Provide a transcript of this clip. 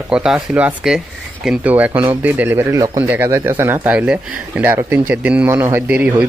কথা ছিল আজকে, কিন্তু এখনো অবধি ডেলিভারির লক্ষণ দেখা যাইতেছে না। তাহলে এটা আরো 3-4 দিন মনে হয় দেরি হইব।